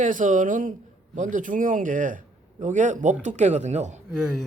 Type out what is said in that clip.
에서는 먼저 중요한 게 요게 목 두께거든요. 예, 예.